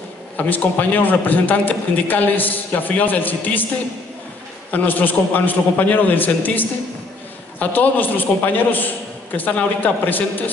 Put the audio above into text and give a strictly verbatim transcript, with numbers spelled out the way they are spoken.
A mis compañeros representantes sindicales y afiliados del CITISSSTE, a, nuestros, a nuestro compañero del CENTISSSTE, a todos nuestros compañeros que están ahorita presentes.